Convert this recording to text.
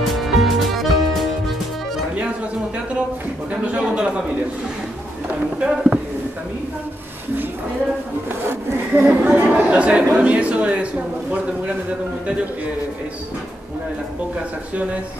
En realidad nosotros hacemos teatro, por ejemplo, yo hago con toda la familia. Está mi mujer, está mi hija, mi hijo. Entonces, para mí eso es un fuerte muy grande del teatro comunitario, que es una de las pocas acciones.